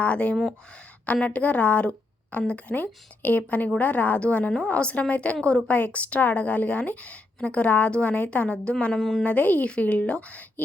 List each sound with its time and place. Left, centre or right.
0.0 s a woman's voice: left; by 9.2 s centre
9.2 s a woman's voice: left